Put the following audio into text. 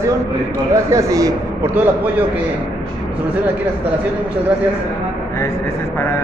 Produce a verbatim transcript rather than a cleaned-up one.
Gracias y por todo el apoyo que nos ofrecieron aquí en las instalaciones. Muchas gracias. Es, ese es para.